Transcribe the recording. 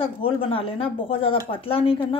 घोल बना लेना, बहुत ज़्यादा पतला नहीं करना।